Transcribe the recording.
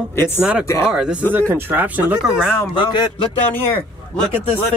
It's not a car. This is a contraption. Look around, bro. Look down here. Look at this.